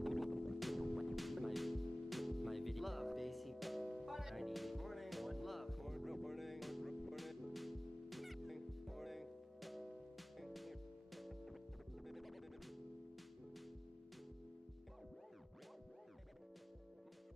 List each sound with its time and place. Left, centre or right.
0.0 s music: centre